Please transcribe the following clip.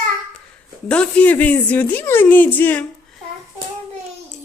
Daffy'ye benziyor değil mi anneciğim?